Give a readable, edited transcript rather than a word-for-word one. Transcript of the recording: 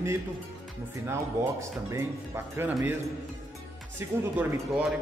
Bonito, no final, box também, bacana mesmo. Segundo dormitório.